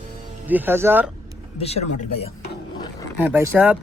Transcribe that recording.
2020-এর model ভাইয়া। হ্যাঁ ভাই সাহেব।